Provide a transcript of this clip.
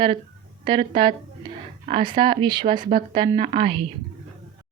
तरतात असा विश्वास भक्तांना आहे.